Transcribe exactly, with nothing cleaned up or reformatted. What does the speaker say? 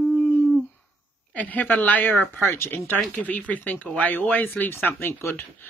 And have a layer approach and don't give everything away. Always leave something good.